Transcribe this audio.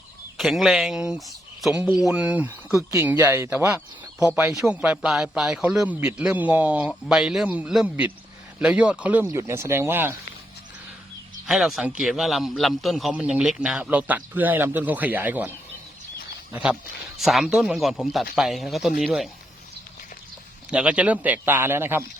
แข็งแรงสมบูรณ์คือกิ่งใหญ่ แต่ว่าพอไปช่วงปลายปลายปลายเขาเริ่มบิด เริ่มงอใบเริ่มบิด แล้วยอดเขาเริ่มหยุดเนี่ยแสดงว่า ให้เราสังเกตว่าลำต้นเขามันยังเล็กนะครับ เราตัดเพื่อให้ลำต้นเขาขยายก่อน นะครับสามต้นวันก่อนผมตัดไปแล้วก็ต้นนี้ด้วย เดี๋ยวก็จะเริ่มแตกตาแล้วนะครับ